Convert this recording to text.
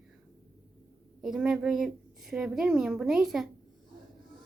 Elime böyle sürebilir miyim? Bu neyse.